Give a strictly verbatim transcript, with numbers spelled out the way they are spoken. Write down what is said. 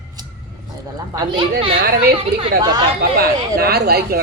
இதெல்லாம் அந்த இதை நாரவே பிடிக்கூடாது பாப்பா. பாப்பா, நார் வாய்க்குள்ள.